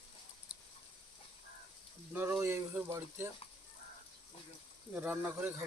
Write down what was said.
আপনারাও এইভাবে বাড়িতে রান্না করে খাবেন।